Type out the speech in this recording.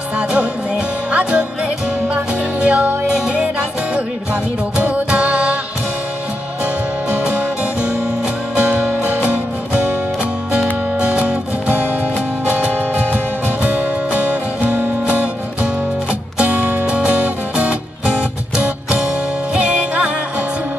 좋네 아 좋네 금방이여 해라 새끌밤이로구나. 해가.